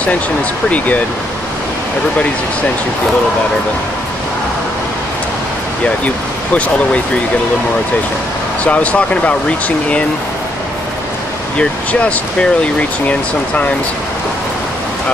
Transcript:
Extension is pretty good. Everybody's extension could be a little better, but yeah, if you push all the way through, you get a little more rotation. So I was talking about reaching in. You're just barely reaching in sometimes.